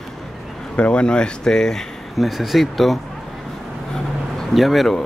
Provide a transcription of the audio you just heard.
Pero bueno, necesito llavero.